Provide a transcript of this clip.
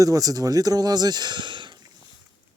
22 літра влазить.